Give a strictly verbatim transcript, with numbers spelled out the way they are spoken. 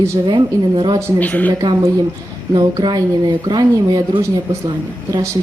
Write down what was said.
І живим, і ненародженим землякам моїм на Україні, на Україні моє дружнє послання. Тарас.